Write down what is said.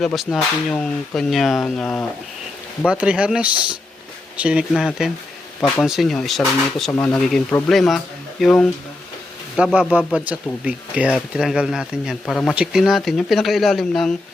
Labas natin yung kanyang battery harness. Chinik natin. Papansin nyo, isa rin ito sa mga nagiging problema, yung nabababad sa tubig. Kaya tinanggal natin yan para ma-check din natin yung pinakailalim ng